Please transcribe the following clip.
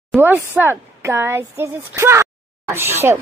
What's up, guys? This is Show.